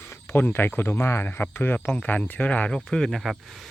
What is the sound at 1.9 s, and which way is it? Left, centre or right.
Speech, left.